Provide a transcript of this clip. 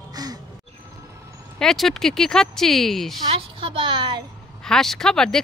এই ছুটকি, কি খাচ্ছিস? হাঁস খাবার। হাঁস খাবার।